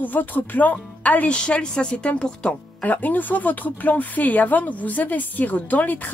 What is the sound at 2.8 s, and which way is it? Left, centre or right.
Speech, left.